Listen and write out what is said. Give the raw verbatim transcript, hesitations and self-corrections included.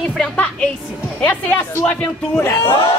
Enfrentar Ace, essa é a sua aventura.